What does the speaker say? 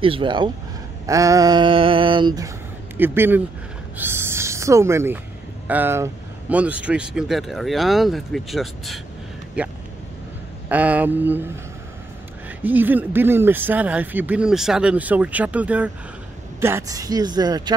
Israel, and you've been in so many monasteries in that area. Let me just, yeah. Even been in Messara. If you've been in Messara and saw a chapel there, that's his chapel.